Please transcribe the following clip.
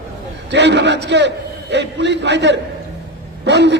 এইভাবে আজকে এই পুলিশ ভাইদের বন্দি।